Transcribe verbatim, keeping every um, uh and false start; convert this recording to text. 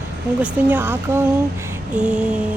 Kung gusto niyo akong i-